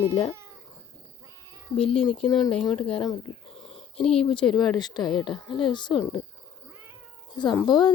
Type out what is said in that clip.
ഇല്ല, ബില്ലി നിൽക്കുന്നതുകൊണ്ട് ഇങ്ങോട്ട് കയറാൻ പറ്റില്ല. എനിക്ക് ഈ പൂച്ച ഒരുപാട് ഇഷ്ടമായി കേട്ടോ, നല്ല രസമുണ്ട് സംഭവം.